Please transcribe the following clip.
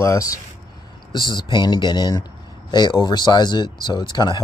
Glass. This is a pain to get in. They oversize it, so it's kind of